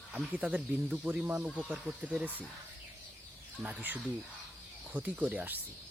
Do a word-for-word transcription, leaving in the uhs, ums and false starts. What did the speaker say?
আমি কি তাদের বিন্দু পরিমাণ উপকার করতে পেরেছি, নাকি শুধু ক্ষতি করে আসছি?